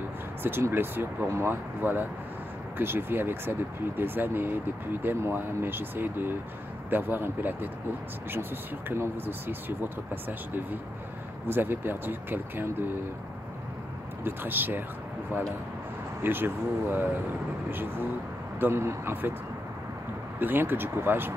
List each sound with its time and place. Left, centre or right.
0.4 s speech: right
14.2 s speech: right
16.2 s a man's voice: right
20.3 s speech: right